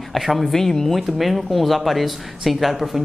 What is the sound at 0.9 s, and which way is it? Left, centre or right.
Speech, centre.